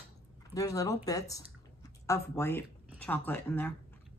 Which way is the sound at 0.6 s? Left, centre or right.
Centre.